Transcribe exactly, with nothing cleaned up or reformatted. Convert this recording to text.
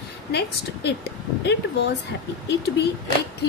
Next, it. It was happy. It भी एक थी।